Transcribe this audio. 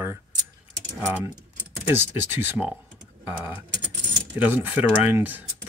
is too small. It doesn't fit around.